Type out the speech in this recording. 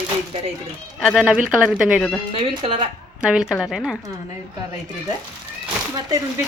ಇದು ಬೇರೆ ಐತ್ರಿ. ಅದ ನವಿಲ್ ಕಲರ್ ಇದ್ದಂಗೆ ಐತದ. ನವಿಲ್ ಕಲರ. ನವಿಲ್ ಕಲರ್ ಏನ? ಹಾಂ, ನವಿಲ್ ಕಲರ್ ಐತ್ರಿ ಇದು. ಮತ್ತೆ ಇದೊಂದು.